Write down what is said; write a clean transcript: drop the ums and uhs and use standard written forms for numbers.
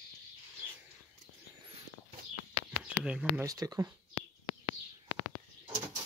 Să vedem amestecul.